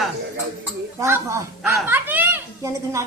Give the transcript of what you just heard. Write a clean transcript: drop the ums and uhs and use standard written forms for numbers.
பாப்பா. பாட்டி. எனக்கு.